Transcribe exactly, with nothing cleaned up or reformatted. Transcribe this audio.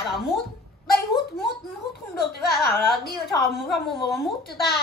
Bảo mút đây, hút mút hút không được thì bà bảo là đi vào trò cho mồm vào mút cho ta.